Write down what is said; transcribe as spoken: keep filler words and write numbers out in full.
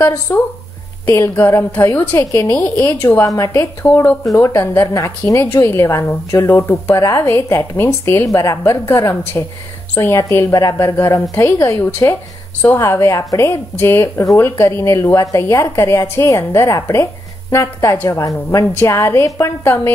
કરશું. તેલ ગરમ થયું છે કે નહીં એ જોવા માટે થોડોક લોટ અંદર નાખીને જોઈ લેવાનો. જો લોટ ઉપર આવે that means તેલ બરાબર ગરમ છે. સો અહીંયા તેલ બરાબર ગરમ થઈ ગયું છે. સો હવે આપણે જે રોલ કરીને લુવા તૈયાર કર્યા છે એ અંદર આપણે નાખતા જવાનું. પણ જ્યારે પણ તમે